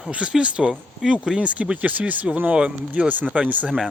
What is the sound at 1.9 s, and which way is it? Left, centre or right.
Speech, right.